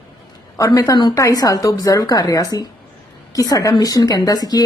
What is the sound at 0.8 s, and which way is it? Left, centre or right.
Speech, left.